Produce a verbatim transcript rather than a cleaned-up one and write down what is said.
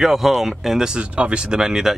Go home, and this is obviously the menu that